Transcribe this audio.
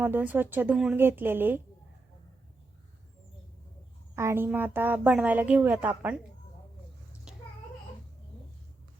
मधून स्वच्छ धुवून घेतलेली आणि मग आता बनवायला घेऊयात आपण.